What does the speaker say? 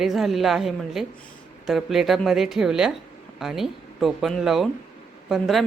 झालेलं आहे म्हणले तर प्लेटामध्ये ठेवल्या आणि टोपण लावून 15.